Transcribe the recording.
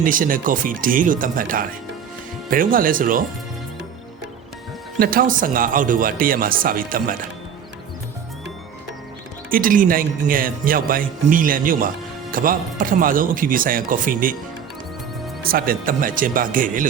International Coffee Day လို့သတ်မှတ်ထားတယ်။ဘယ်တော့ကလဲဆိုတော့2015အောက်တိုဘာ1ရက်မှာစပြီးသတ်မှတ်တာ။အီတလီနိုင်ငံမြောက်ပိုင်းမီလန်မြို့မှာကမ္ဘာပထမဆုံးအပြည်ပြည်ဆိုင်ရာကော်ဖီနေ့စတင်သတ်မှတ်ကျင်းပခဲ့တယ်လို့။